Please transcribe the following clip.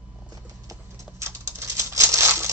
(no speech)